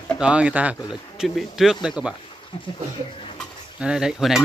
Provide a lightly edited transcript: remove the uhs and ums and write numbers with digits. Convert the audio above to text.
Đó, người ta gọi là chuẩn bị trước đây các bạn. Đây, đây, đây, hồi nãy.